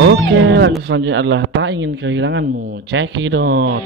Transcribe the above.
Oke, lagu selanjutnya adalah Tak Ingin Kehilanganmu, Cekidot.